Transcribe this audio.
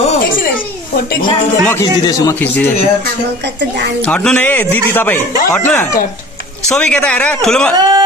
म खिचिदिँदैछु, म खिचिदिँदैछु। हट्नु न ए दिदी, तपाईँ हट्नु न। सबै केटा हेर ठुलो।